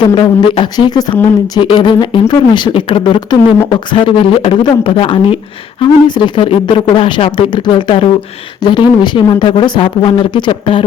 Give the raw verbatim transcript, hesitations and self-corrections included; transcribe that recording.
Camera ఉంది, అక్షయ్కి సంబంధించి ఏదైనా ఇన్ఫర్మేషన్ ఇక్కడ దొరుకుతుందేమో ఒకసారి వెళ్ళి అడుగుదాం పదా అని అవని, శ్రీకర్ ఇద్దరు కూడా ఆ షాప్ దగ్గరికి వెళ్తారు. జరిగిన విషయం అంతా కూడా షాపు ఓనర్కి చెప్తారు.